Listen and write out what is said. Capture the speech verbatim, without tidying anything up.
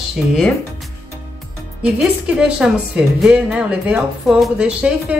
E visto que deixamos ferver, né? Eu levei ao fogo, deixei ferver.